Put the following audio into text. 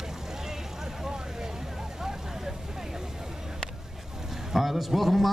All right, let's welcome them.